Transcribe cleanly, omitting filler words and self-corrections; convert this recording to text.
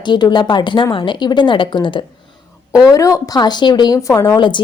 പറ്റിയിട്ടുള്ള പഠനമാണ് ഇവിടെ നടക്കുന്നത്. ഓരോ ഭാഷയുടെയും ഫൊണോളജി